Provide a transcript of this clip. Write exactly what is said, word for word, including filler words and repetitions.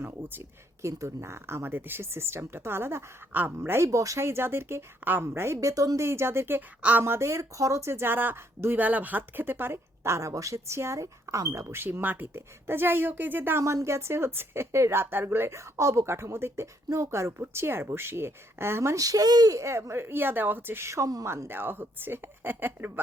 উচিত। কিন্তু না, আমাদের দেশের সিস্টেমটা তো আলাদা। আমরাই বসাই যাদেরকে, আমরাই বেতন দিই যাদেরকে, আমাদের খরচে যারা দুই বেলা ভাত খেতে পারে তারা বসে চেয়ারে, আমরা বসি মাটিতে। তা যাই হোক, এই যে দামান গেছে হচ্ছে রাতারগুলের অবকাঠামো দেখতে, নৌকার উপর চেয়ার বসিয়ে, মানে সেই ইয়া দেওয়া হচ্ছে, সম্মান দেওয়া হচ্ছে।